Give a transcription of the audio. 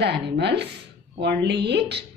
Animals only eat.